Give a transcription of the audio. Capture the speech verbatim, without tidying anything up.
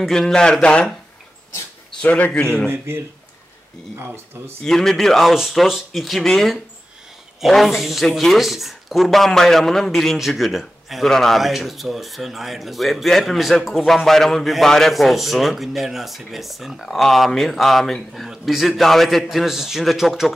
Günlerden söyle gününü. yirmi bir Ağustos. yirmi bir Ağustos iki bin on sekiz Kurban Bayramı'nın birinci günü. Evet, Duran abicim. Hayırlısı olsun, hayırlısı olsun. Hepimize Kurban Bayramı mübarek olsun. Herkese böyle günler nasip etsin. Amin, amin. Bizi davet ettiğiniz için de çok çok